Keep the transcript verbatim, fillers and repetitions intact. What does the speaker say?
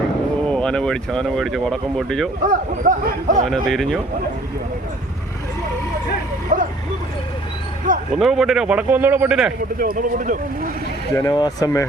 ഓ, ആന പേടിച്ചു, ആന പേടിച്ചു, പടക്കം പൊട്ടിച്ചു, ആന തിരിഞ്ഞു. ഒന്നുകൂടെ പൊട്ടിനോ പടക്കം, ഒന്നുകൂടെ പൊട്ടിനെ. ജനവാസ.